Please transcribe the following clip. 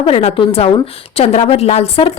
वातावरणातून जाऊन चंद्रावर लालसर.